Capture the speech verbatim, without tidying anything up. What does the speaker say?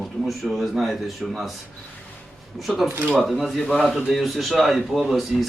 Тому що ви знаєте, що в нас, ну що там скривати, у нас є багато де і в США, і по області, і